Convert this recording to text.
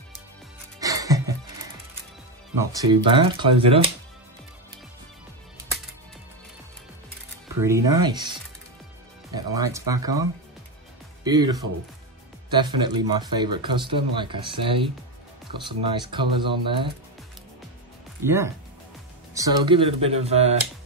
Not too bad. Close it up. Pretty nice. Get the lights back on. Beautiful. Definitely my favourite custom, like I say. Got some nice colours on there. Yeah. So I'll give it a bit of a